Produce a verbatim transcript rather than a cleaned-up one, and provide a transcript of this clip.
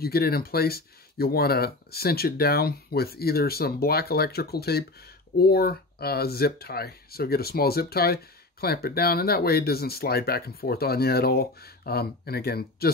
You get it in place, you'll wanna cinch it down with either some black electrical tape or a zip tie. So get a small zip tie, clamp it down, and that way it doesn't slide back and forth on you at all. Um, and again, just